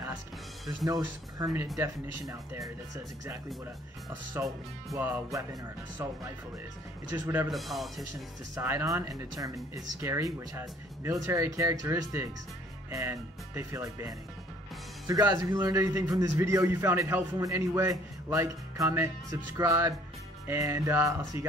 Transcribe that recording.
Asking. There's no permanent definition out there that says exactly what a assault weapon or an assault rifle is. It's just whatever the politicians decide on and determine is scary, which has military characteristics, and they feel like banning. So guys, if you learned anything from this video, you found it helpful in any way, like, comment, subscribe, and I'll see you guys.